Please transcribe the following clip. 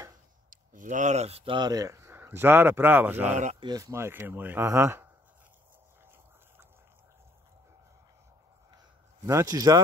Žara stare. Žara, prava žara. Žara jest majke moje. Aha. Znači žara.